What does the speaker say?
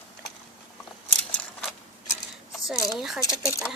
ส่วนอันนี้นะคะจะเป็นปลา